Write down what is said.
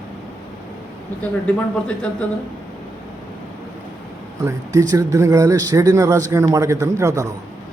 ಮತ್ತೆ ಹಂಗಾರೆ ಡಿಮಾಂಡ್ ಬರ್ತೈತೆ ಅಂತಂದ್ರೆ? ಅಲ್ಲ, ಇತ್ತೀಚಿನ ದಿನಗಳಲ್ಲಿ ಶೇಡಿನ ರಾಜಕಾರಣ ಮಾಡಕತ್ತಾರೆ ಅಂತ ಹೇಳ್ತಾರೆ ಅವರು.